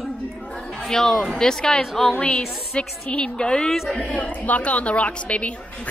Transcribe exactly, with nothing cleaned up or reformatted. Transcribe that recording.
Yo, this guy is only sixteen, guys. Vodka on the rocks, baby.